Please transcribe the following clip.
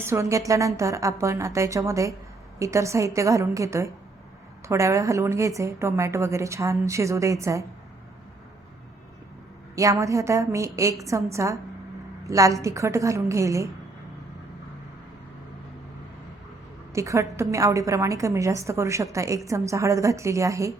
मिसळून घेतल्यानंतर आपण आता याच्यामध्ये इतर साहित्य घालून घेतोय. थोड्या वेळ हलवून घ्यायचे, टोमॅटो वगैरे छान शिजू द्यायचं आहे. यामध्ये आता मी 1 चमचा लाल तिखट घालून घेले. तिखट तुम्ही आवडीप्रमाणे कमी जास्त करू शकता. 1 चमचा हळद घातलेली आहे.